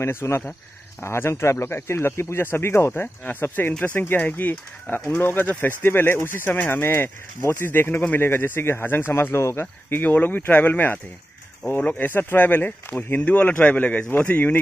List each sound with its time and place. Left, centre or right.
0.0 s speech: left
2.9 s a man's voice: left
10.0 s a man's voice: left